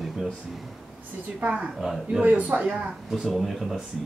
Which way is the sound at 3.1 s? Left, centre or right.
Centre.